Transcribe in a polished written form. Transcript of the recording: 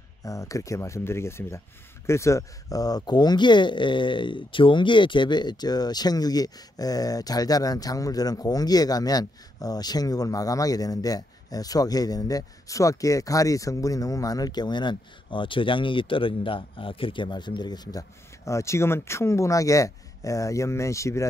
그렇게 말씀드리겠습니다. 그래서 공기에 저온기에 재배 생육이 잘 자라는 작물들은 공기에 가면 생육을 마감하게 되는데, 수확해야 되는데 수확기에 가리 성분이 너무 많을 경우에는 저장력이 떨어진다. 그렇게 말씀드리겠습니다. 지금은 충분하게 엽면 시비라.